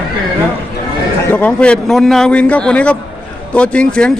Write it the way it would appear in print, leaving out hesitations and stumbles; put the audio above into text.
เจ้าของเพจนนนาวินครับคนนี้ครับ ตัวจริงเสียง